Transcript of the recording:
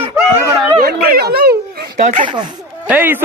ಏಯ್.